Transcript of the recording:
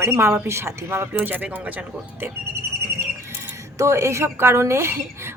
মা বাপির সাথে, মা বাপিও যাবে গঙ্গা চান করতে। তো এইসব কারণে।